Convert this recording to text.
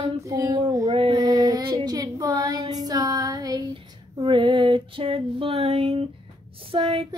Poor wretched blind sight. Wretched blind sight.